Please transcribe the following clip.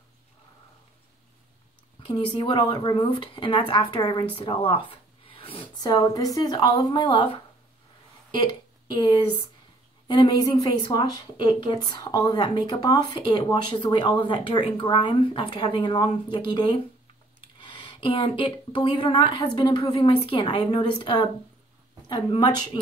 Can you see what all it removed? And that's after I rinsed it all off. So this is All of My Love. It is an amazing face wash. It gets all of that makeup off. It washes away all of that dirt and grime after having a long, yucky day. And it, believe it or not, has been improving my skin. I have noticed a much,